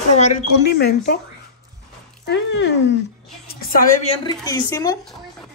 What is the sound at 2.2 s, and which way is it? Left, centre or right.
A woman's voice, left.